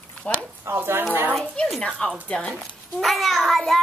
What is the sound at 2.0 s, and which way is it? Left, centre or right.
Speech, centre.